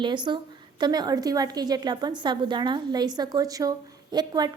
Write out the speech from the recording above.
લેશું. તમે અડધી વાટકી જેટલા પણ સાબુદાણા લઈ શકો છો. એક વાટકી.